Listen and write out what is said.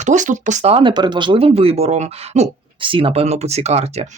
Хтось тут постане перед важливим вибором. Ну, всі, напевно, по цій карті.